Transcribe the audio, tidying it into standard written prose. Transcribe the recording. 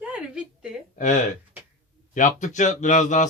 Yani bitti. Evet. Yaptıkça biraz daha.